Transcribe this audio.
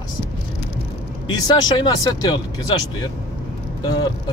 I Saša ima sve te odlike. Zašto? Jer